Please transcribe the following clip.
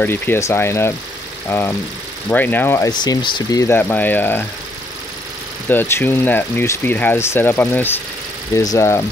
30 PSI and up. Right now, it seems to be that my the tune that Neuspeed has set up on this is